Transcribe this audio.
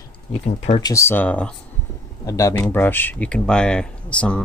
You can purchase a dubbing brush. You can buy some.